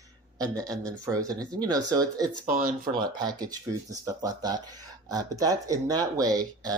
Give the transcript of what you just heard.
And then frozen. And, you know, so it's fine for like packaged foods and stuff like that. But that's in that way,